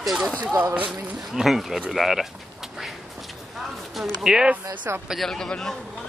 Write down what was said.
Ei tohi sügavale minna. Läheb üle ääre. Yes. Saapad jalga panna.